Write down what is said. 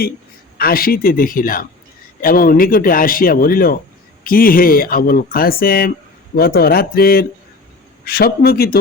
আসিতে দেখিলাম এবং নিকটে আসিয়া বলিল, কি হে আবুল কাসেম, গত রাত্রের স্বপ্ন কি?